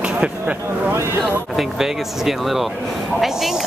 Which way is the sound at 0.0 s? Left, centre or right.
Centre.